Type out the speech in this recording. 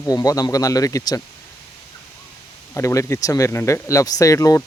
പോകുമ്പോൾ നമുക്ക് നല്ലൊരു കിച്ചൺ, അടിപൊളി ഒരു കിച്ചൺ വരുന്നുണ്ട്. ലെഫ്റ്റ് സൈഡിലോട്ട്.